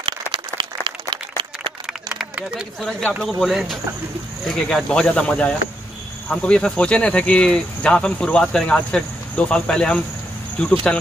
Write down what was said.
जैसा कि सूरज भी आप लोगों को बोले, ठीक है, कि आज बहुत ज़्यादा मज़ा आया। हमको भी ऐसा सोचे नहीं थे कि जहाँ से हम शुरुआत करेंगे। आज से 2 साल पहले हम यूट्यूब चैनल।